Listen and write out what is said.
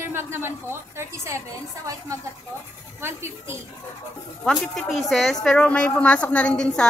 Mug naman po, 37. Sa white mug po, 150. 150 pieces, pero may pumasok na rin din sa